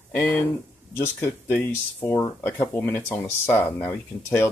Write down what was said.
And just cook these for a couple of minutes on the side. Now you can tell